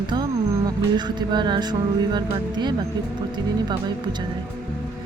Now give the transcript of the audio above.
তো বৃহস্পতিবার আর রবিবার বাদ দিয়ে বাকি প্রতিদিনই বাবাই পূজা দেয়।